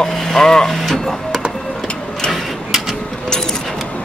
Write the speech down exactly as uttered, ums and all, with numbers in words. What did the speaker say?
Ah.